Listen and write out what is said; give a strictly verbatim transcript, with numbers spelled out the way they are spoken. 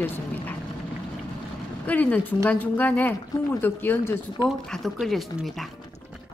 줍니다. 끓이는 중간중간에 국물도 끼얹어주고 다도 끓여줍니다.